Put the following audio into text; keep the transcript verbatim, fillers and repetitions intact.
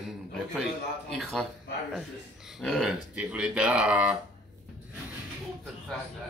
Để phải ít khó. Ừ, chị lấy đó.